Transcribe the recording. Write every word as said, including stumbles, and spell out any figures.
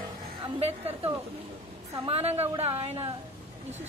అంబేద్కర్తో సమానంగా కూడా ఆయన విశిష్ట.